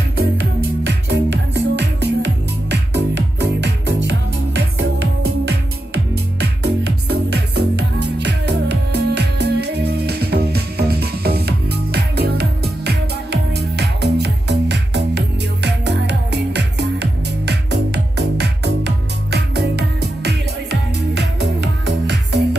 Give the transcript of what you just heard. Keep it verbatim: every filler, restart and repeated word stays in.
Kết khóc trách than số trời, vậy buồn từ trong hố sâu, dòng nợ sông ngã chơi vơi. Qua nhiều năm phiêu bạt nơi phong trần, từng nhiều phen ngã đau nên nhận ra con người ta vì lợi danh gấm hoa sẽ.